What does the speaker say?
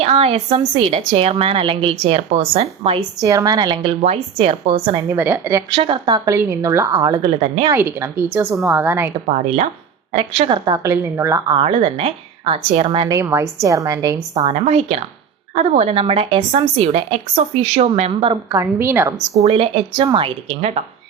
ആ SMCയുടെ ചെയർമാൻ അല്ലെങ്കിൽ chairperson, vice chairman അല്ലെങ്കിൽ വൈസ് ചെയർപേഴ്സൺ എന്നിവർ രക്ഷകർത്താക്കളിൽ നിന്നുള്ള ആളുകൾ തന്നെ ആയിരിക്കണം. ടീച്ചേഴ്സ് ഒന്നും ആകാനായിട്ട് പാടില്ല. രക്ഷകർത്താക്കളിൽ നിന്നുള്ള ആൾ തന്നെ ആ ചെയർമാന്റെയും വൈസ് ചെയർമാന്റെയും സ്ഥാനം വഹിക്കണം. അതുപോലെ നമ്മുടെ SMCയുടെ എക്സ് ഒഫീഷ്യോ മെമ്പറും കൺവീനറും സ്കൂളിലെ HM ആയിരിക്കും കേട്ടോ.